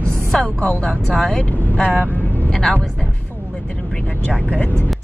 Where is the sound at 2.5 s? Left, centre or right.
Centre.